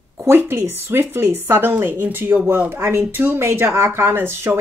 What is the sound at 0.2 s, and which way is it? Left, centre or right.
Speech, right.